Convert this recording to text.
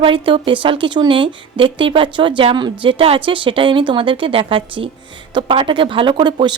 বাড়িতেও স্পেশাল কিছু নেই, দেখতেই পাচ্ছ যেটা আছে সেটাই আমি তোমাদেরকে দেখাচ্ছি। তো পাটাকে ভালো করে পরিষ্কার।